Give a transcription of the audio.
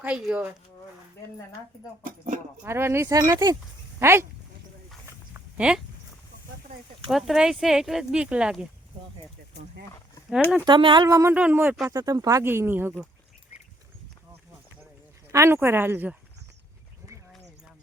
ખાઈ ગયો હવે. બેનને નાખી દઉં પછી પોરો. મારવાનો વિચાર નથી. હાલ હે, કતરાય છે એટલે જ બીક લાગે. હાલો ને, તમે હાલવા માંડો ને મોર પાછા તમે ભાગી નહીં હગો. આનું કર હાલજો.